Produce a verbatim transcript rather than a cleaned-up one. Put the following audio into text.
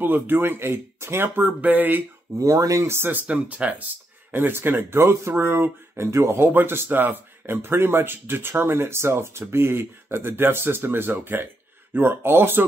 Of doing a Tamper Bay warning system test. And it's gonna go through and do a whole bunch of stuff and pretty much determine itself to be that the D E F system is okay. You are also